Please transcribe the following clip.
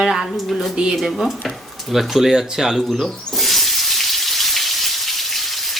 আলুগুলো দিয়ে দেব। এবার চলে যাচ্ছে আলুগুলো।